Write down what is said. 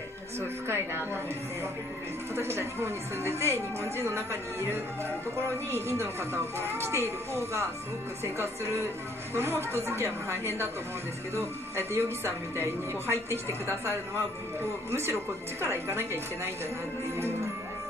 すごい深いなと思って。私たちは日本に住んでて、日本人の中にいるところにインドの方はこう来ている方がすごく生活するのも人付き合いも大変だと思うんですけど、ああやってヨギさんみたいにこう入ってきてくださるのは、こうむしろこっちから行かなきゃいけないんだなっていう。